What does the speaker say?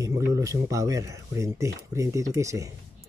Maglulos yung power, kuryente. Kuryente ito guys eh.